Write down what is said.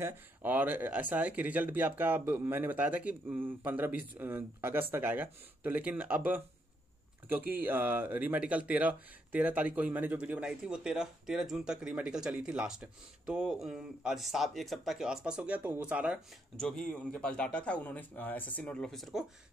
है। और ऐसा है कि रिजल्ट भी आपका अब मैंने बताया था कि 15-20 अगस्त तक आएगा, तो लेकिन अब क्योंकि रीमेडिकल 13 तारीख को ही मैंने जो वीडियो बनाई थी वो 13 जून तक रीमेडिकल चली थी लास्ट, तो आज एक सप्ताह के आसपास हो गया। तो वो सारा जो भी उनके पास डाटा था उन्होंने SSC nodal officer को